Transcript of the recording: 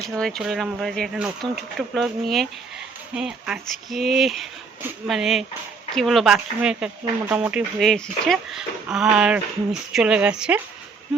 চলে এলাম আবার একটা নতুন ছোট্ট ব্লগ নিয়ে। হ্যাঁ, আজকে মানে কি বলবো, বাথরুমের কাজগুলো মোটামুটি হয়ে এসেছে আর মিস চলে গেছে।